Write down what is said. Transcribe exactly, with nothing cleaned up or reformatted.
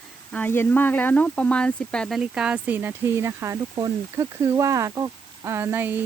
อ่าเย็นมากแล้วเนาะประมาณ สิบแปดนาฬิกาสี่นาทีนะคะ ทุกคนก็คือว่าก็อ่าใน